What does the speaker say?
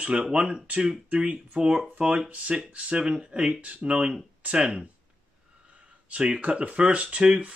Look, 1, 2, 3, 4, 5, 6, 7, 8, 9, 10. So you cut the first two.